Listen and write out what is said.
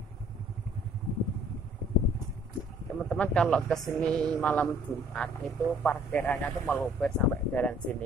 Teman-teman kalau kesini malam Jumat itu parkirannya tuh meluber sampai jalan sini.